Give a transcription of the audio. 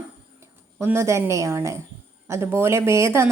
ഒന്നു തന്നെയാണ്. അതുപോലെ.